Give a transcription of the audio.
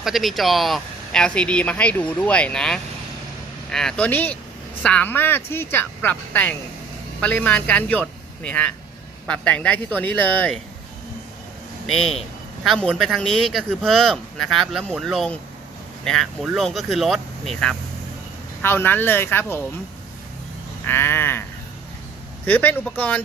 เขาจะมีจอ LCD มาให้ดูด้วยนะ ตัวนี้สามารถที่จะปรับแต่งปริมาณการหยดนี่ฮะ ปรับแต่งได้ที่ตัวนี้เลย นี่ ถ้าหมุนไปทางนี้ก็คือเพิ่มนะครับ แล้วหมุนลง นะฮะ หมุนลงก็คือลดนี่ครับ เท่านั้นเลยครับผม ถือเป็นอุปกรณ์